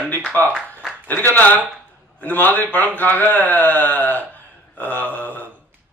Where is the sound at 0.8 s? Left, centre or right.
Centre.